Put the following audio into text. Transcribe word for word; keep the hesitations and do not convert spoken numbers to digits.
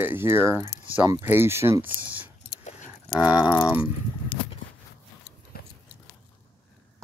Here, some patience. Um,